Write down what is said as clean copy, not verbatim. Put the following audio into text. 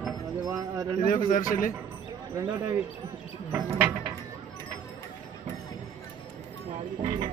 ఇది ఒకసారి చెల్లి. రెండో.